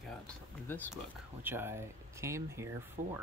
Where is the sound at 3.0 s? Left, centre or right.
Right.